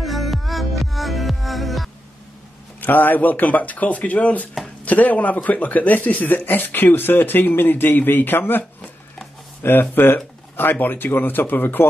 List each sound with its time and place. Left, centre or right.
0.0 s music: centre
2.8 s speech: left